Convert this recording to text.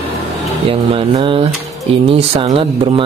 Yang mana ini sangat bermanfaat.